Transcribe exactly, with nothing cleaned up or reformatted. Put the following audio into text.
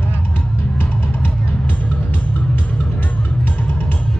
(no speech)